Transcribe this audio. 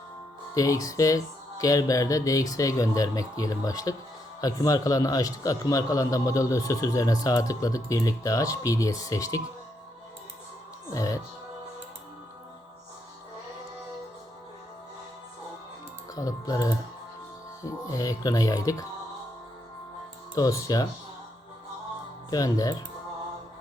DXF Gerber'de DXF göndermek diyelim başlık. AccuMark alanı açtık. AccuMark alanda model dosyası üzerine sağa tıkladık. Birlikte aç. PDS'i seçtik. Evet. Kalıpları ekrana yaydık. Dosya. Gönder.